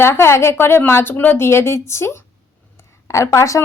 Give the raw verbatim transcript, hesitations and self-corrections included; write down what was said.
দেখো, এক এক করে মাছগুলো দিয়ে দিচ্ছি। আর পার্শে।